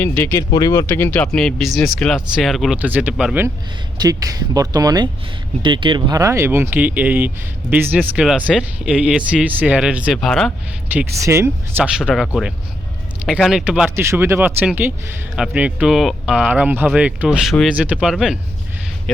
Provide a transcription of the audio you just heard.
ডেকের পরিবর্তে কিন্তু আপনি বিজনেস ক্লাস চেয়ারগুলোতে যেতে পারবেন। ঠিক বর্তমানে ডেকের ভাড়া এবং কি এই বিজনেস ক্লাসের এই এসি চেয়ারের যে ভাড়া ঠিক সেম 400 টাকা করে। এখানে একটু বাড়তি সুবিধা পাচ্ছেন কি, আপনি একটু আরামভাবে একটু শুয়ে যেতে পারবেন।